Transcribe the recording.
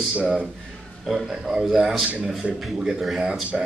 I was asking if people get their hats back.